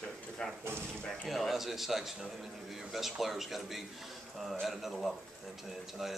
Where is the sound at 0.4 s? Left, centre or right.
Centre.